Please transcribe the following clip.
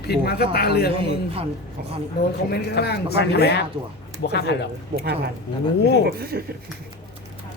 ผิดมาก็ตาเหลือกมึง ข้างนี้สองข้างนี้ โดนคอมเมนต์ข้างล่าง แล้วก็ ทำไมฮะ ตัว บวก5,000เหรอ บวก5,000 โอ้โห